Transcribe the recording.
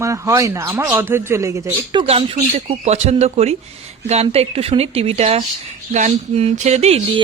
হয় না, আমার অধৈর্য লেগে যায়। একটু গান শুনতে খুব পছন্দ করি, গানটা একটু শুনি, টিভিটা গান ছেড়ে দিই, দিয়ে।